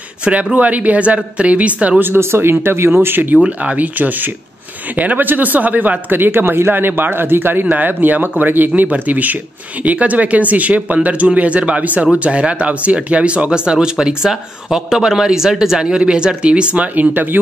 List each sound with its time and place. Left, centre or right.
0.2 s speech: centre
2.0 s speech: right
3.3 s speech: centre